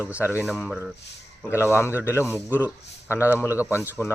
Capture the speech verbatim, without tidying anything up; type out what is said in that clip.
Survey number గల వామిదొడ్డిలో ముగ్గురు అన్నదమ్ములుగా పంచుకున్నాం.